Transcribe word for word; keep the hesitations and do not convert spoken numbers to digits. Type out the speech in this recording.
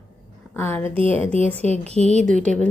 আর দিয়ে দিয়েছি ঘি দুই টেবিল।